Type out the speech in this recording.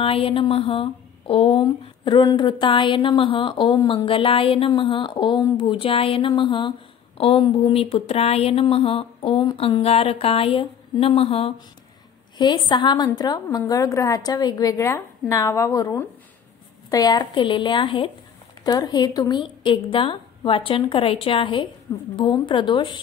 नमः, ओम ऋणृताय नमः, ओम मंगलाय नमः, ओम भुजाय नमः, ओम भूमिपुत्राय नमः, ओम अंगारकाय नमः. हे 6 मंत्र मंगळ ग्रहाच्या वेगवेगळ्या नावावरून तयार केलेले आहेत. तर हे तुम्ही एकदा वाचन करायचे आहे. भौम प्रदोष.